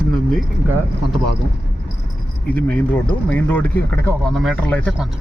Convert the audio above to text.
ఉంది ఇంకా కొంత భాగం. ఇది main road. Main రోడ్డుకి ఇక్కడికి ఒక 100 మీటర్లు అయితే కొంత.